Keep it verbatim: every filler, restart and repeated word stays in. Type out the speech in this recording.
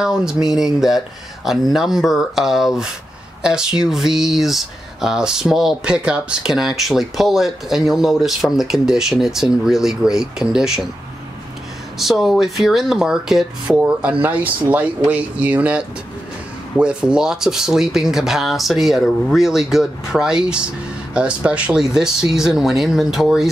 Meaning that a number of S U Vs, uh, small pickups can actually pull it, and you'll notice from the condition it's in really great condition. So if you're in the market for a nice lightweight unit with lots of sleeping capacity at a really good price, especially this season when inventories